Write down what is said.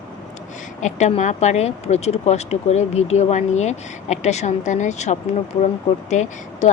একটা মা পারে প্রচুর কষ্ট করে ভিডিও বানিয়ে একটা সন্তানের স্বপ্ন পূরণ করতে। তো।